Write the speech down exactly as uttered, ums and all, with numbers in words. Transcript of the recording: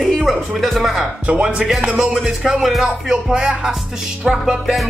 Hero, so it doesn't matter. So once again, the moment has come when an outfield player has to strap up them